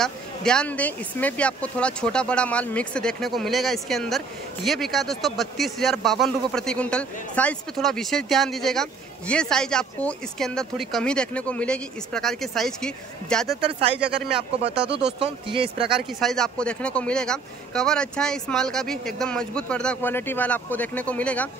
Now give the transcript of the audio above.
ध्यान दें, इसमें भी आपको थोड़ा छोटा बड़ा माल मिक्स देखने को मिलेगा इसके अंदर। ये बिका दोस्तों 32,052 रुपये प्रति क्विंटल। साइज़ पे थोड़ा विशेष ध्यान दीजिएगा, ये साइज़ आपको इसके अंदर थोड़ी कमी देखने को मिलेगी इस प्रकार के साइज़ की। ज़्यादातर साइज़ अगर मैं आपको बता दूं दोस्तों तो ये इस प्रकार की साइज़ आपको देखने को मिलेगा। कवर अच्छा है इस माल का भी, एकदम मजबूत पर्दा क्वालिटी वाला आपको देखने को मिलेगा।